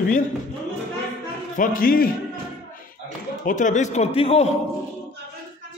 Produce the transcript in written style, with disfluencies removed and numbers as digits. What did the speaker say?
Bien. Fue aquí. Otra vez contigo.